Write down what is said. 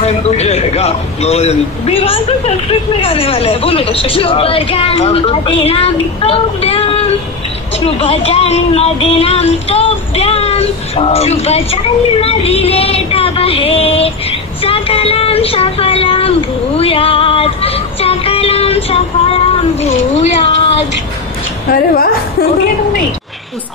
तुझे गा दोघं. विवान तो संस्कृत में गाने वाला है, बोलो दर्शक। शुभ जन्मदिनं तुभ्यं, शुभ जन्मदिनं तुभ्यं, शुभ जन्मदिने तव हे, सकलं सफलं भूयात्, सकलं सफलं भूयात्। अरे वाह। हो गया तुमने?